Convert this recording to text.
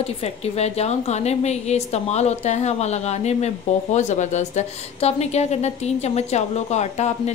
Effective है। जहाँ खाने में ये इस्तेमाल होता है वहाँ लगाने में बहुत ज़बरदस्त है। तो आपने क्या करना है, 3 चम्मच चावलों का आटा आपने।